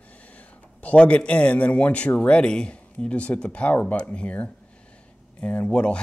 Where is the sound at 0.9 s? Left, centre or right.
Left.